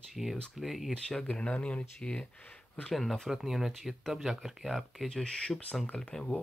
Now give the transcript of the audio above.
चाहिए, उसके लिए ईर्ष्या घृणा नहीं होनी चाहिए, उसके लिए नफरत नहीं होना चाहिए, तब जाकर के आपके जो शुभ संकल्प हैं वो।